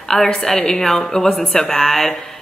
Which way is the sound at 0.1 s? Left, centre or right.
Centre.